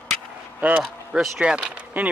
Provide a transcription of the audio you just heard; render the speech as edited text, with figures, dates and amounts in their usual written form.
Wrist strap.